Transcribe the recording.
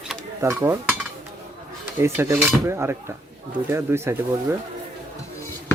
তারপর এই সাইডে বসবে আরেকটা, দুইটা দুই সাইডে বসবে।